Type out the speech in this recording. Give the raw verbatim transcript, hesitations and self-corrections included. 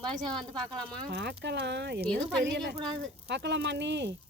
கும்பாபிஷேகம் வந்து பார்க்கலாமா? பார்க்கலாம், என்ன எதுவும் பண்ணிக்க கூடாது. பார்க்கலாமா நீ?